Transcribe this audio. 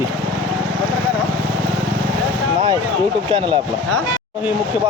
नाही, YouTube channel आहे आपला. ही मुख्य.